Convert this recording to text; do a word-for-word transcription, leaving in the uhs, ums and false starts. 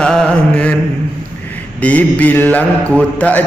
Kangen, dibilang ku tak.